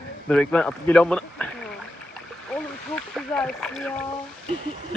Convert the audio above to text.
Dur bekle, ben atıp geliyorum bunu. Oğlum çok güzel su ya.